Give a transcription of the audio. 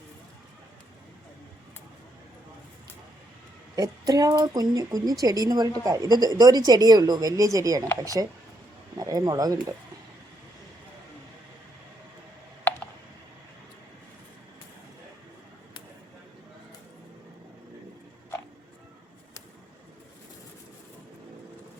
എത്രയാ കുഞ്ഞു കുഞ്ഞു ചെടി എന്ന് പറഞ്ഞിട്ട് കാര്യം. ഇതൊരു ചെടിയേ ഉള്ളൂ, വലിയ ചെടിയാണ്, പക്ഷെ നിറയെ മുളകുണ്ട്.